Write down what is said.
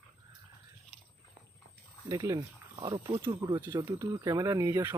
দেখলেন আরও প্রচুর গরু আছে, যতদূর ক্যামেরা নিয়ে যাওয়া।